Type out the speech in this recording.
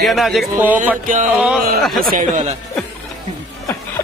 ना पोपट क्या साइड वाला।